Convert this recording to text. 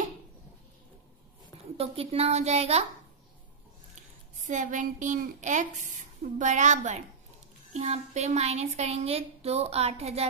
तो कितना हो जाएगा 17x बराबर, यहाँ पे माइनस करेंगे तो 8000।